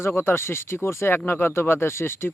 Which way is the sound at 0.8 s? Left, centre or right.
Left.